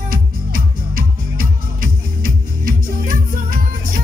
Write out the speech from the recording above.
就当作。